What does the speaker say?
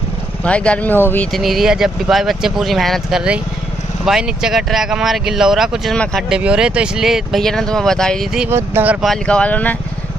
भाई गर्मी हो भी इतनी रही है, जब भी भाई बच्चे पूरी मेहनत कर रहे। भाई नीचे का ट्रैक हमारे गिल्ला हो रहा, कुछ इसमें खड्डे भी हो रहे, तो इसलिए भैया ने तुम्हें बताई दी थी वो नगर पालिका वालों ने।